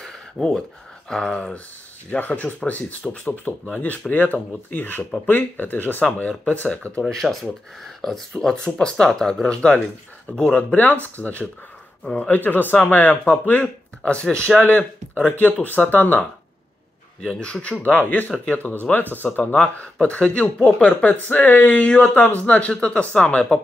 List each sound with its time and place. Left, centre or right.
0.0 s a sound: centre
2.0 s speech: left
7.0 s a man's voice: centre; by 12.3 s left
12.3 s speech: left
14.2 s speech: centre
14.6 s speech: left
17.3 s speech: centre